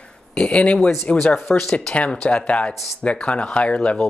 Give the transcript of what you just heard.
And it was our first attempt at that kind of higher level.